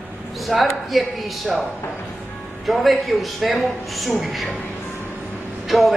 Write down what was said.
Sartre je pisao: čovek je u svemu suvišan. Čovek.